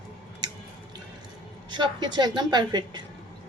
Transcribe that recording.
সব কিছু একদম পারফেক্ট।